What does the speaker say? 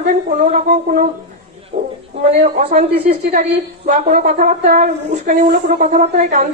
কোনো রকম কোনো মানে অশান্তি সৃষ্টিকারী বা কোনো কথাবার্তা, উস্কানিমূলক কোনো কথাবার্তায় কান।